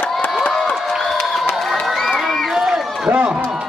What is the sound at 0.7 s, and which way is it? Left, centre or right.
Crowd, centre.